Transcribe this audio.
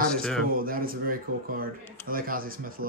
That is cool. That is a very cool card. I like Ozzie Smith a lot.